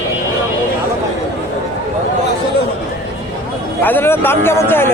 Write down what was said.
ভাইজানের দাম কেমন চাইলে?